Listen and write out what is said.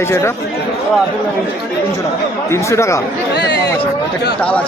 এটা 300 টাকা। 300 টাকা। এটা টাল আছে।